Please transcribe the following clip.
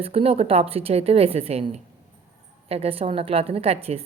ఒక top stitch అయితే వేసేసేయండి. ఎగస్ట్రా ఉన్న క్లాత్ని కట్ చేసి.